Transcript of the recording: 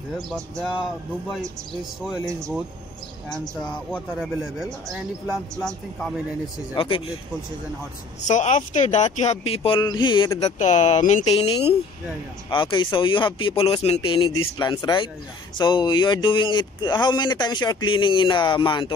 But the Dubai, this soil is good and water available. Any plant planting come in any season. Okay. Only cold season, hot season. So after that, you have people here that maintaining. Yeah. Okay, so you have people who's maintaining these plants, right? Yeah. So you are doing it. How many times you are cleaning in a month?